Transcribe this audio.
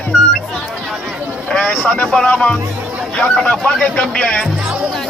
Sane Balama ye a kata baake Gambia ye.